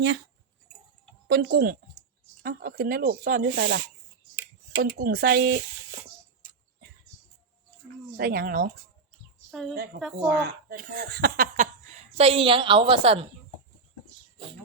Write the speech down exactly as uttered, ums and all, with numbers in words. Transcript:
เนี่ย ปนกุ้ง เอาเอาขึ้นได้ลูกซ่อนอยู่ใส่ล่ะ ปนกุ้งใส่ ใส่หยังเอา ใส่ ใส่ข้าวคั่ว ใส่อีหยังเอาวะสั่น